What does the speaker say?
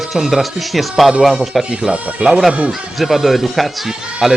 Drastycznie spadła w ostatnich latach. Laura Bush wzywa do edukacji, ale